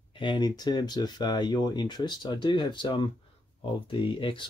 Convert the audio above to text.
And in terms of your interest, I do have some of the